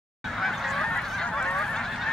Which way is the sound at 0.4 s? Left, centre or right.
Centre.